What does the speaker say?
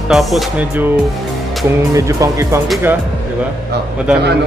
Tapos medyo, kung medyo funky-funky ka, di ba? Oh, Madaming